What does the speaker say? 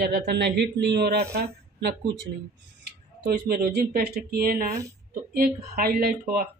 रहा था, ना हीट नहीं हो रहा था, ना कुछ नहीं। तो इसमें रोजिन पेस्ट किए ना तो एक हाईलाइट हुआ।